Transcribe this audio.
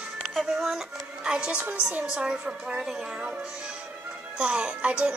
Everyone, I just want to say I'm sorry for blurting out that I didn't.